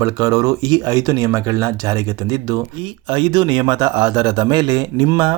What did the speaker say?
ಹೆಬ್ಬಾಳ್ಕರ್ ಅವರು ಈ 5 ನಿಯಮಗಳನ್ನ ಜಾರಿಗೆ ತಂದಿದ್ದು, ಈ 5 ನಿಯಮದ ಆಧಾರದ ಮೇಲೆ ನಿಮ್ಮ